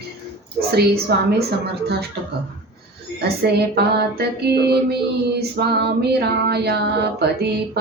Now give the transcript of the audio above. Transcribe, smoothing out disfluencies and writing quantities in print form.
श्री स्वामी समर्थाष्टक. असे पातकी मी स्वामी राया पदी.